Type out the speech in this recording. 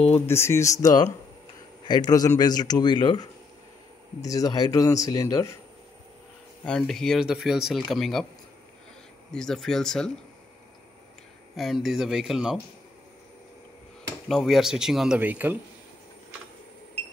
So this is the hydrogen based two-wheeler. This is the hydrogen cylinder, and here is the fuel cell coming up. This is the fuel cell and this is the vehicle now. Now we are switching on the vehicle.